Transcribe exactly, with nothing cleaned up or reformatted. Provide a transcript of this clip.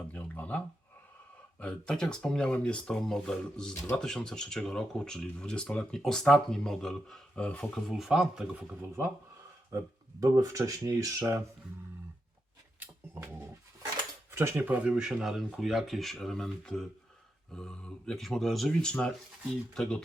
Odlana. E, Tak jak wspomniałem, jest to model z dwa tysiące trzeciego roku, czyli dwudziestoletni, ostatni model e, Focke-Wulfa, tego Focke-Wulfa. E, Były wcześniejsze, mm, o, wcześniej pojawiły się na rynku jakieś elementy, e, jakieś modele żywiczne i tego